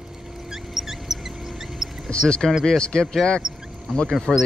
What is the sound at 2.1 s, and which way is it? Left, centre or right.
Basketball bounce, left.